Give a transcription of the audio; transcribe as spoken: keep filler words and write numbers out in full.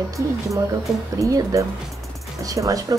Aqui, de manga comprida, acho que é mais